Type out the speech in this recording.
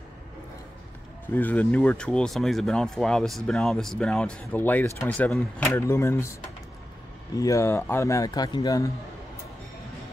So these are the newer tools. Some of these have been out for a while. This has been out. This has been out. The light is 2700 lumens. The automatic caulking gun.